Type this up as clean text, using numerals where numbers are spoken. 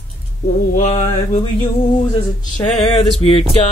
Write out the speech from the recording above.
What will we use as a chair? This weird guy.